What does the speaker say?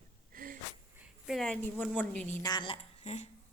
เป็นอะไรนี่วนๆอยู่นี่นานละฮะ